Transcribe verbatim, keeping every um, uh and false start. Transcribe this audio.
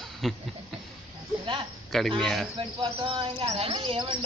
అసలు కడిగినాయా? పడిపోతాం ఇంకా అలాంటివి ఏముండవు.